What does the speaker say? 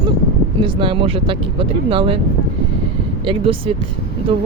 Ну, не знаю, може, так і потрібно, але як досвід.